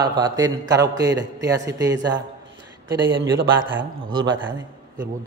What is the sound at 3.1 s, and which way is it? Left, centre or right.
Speech, right.